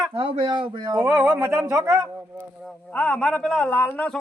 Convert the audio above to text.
આવો ભાઈ, આવો ભાઈ, આવો. ઓવે, ઓવે, મજામાં છો કે? રામ, રામ, રામ, રામ. હા, અમારા પેલા લાલના.